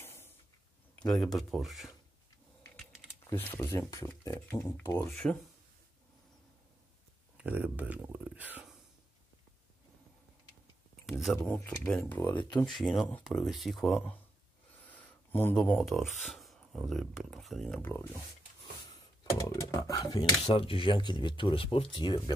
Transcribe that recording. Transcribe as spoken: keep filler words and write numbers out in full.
Guardate che bel Porsche. Questo per esempio è un Porsche. Guardate che bello pure questo. Realizzato molto bene, blu palettoncino, pure questi qua. Mondo Motors. Guardate che bello, carina proprio. Proprio. Ah, per i nostalgici anche di vetture sportive abbiamo.